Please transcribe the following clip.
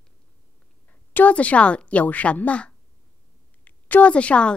桌子上有什么？桌子上。